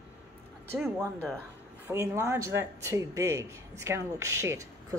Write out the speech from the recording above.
I do wonder if we enlarge that too big, it's going to look shit, because